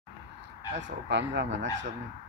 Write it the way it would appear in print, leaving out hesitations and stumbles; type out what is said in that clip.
Nice little band around the neck, haven't he?